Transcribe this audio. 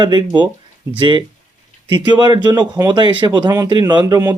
দেখব যে তৃতীয়বারের জন্য ক্ষমতায় এসে প্রধানমন্ত্রী নরেন্দ্র মোদী।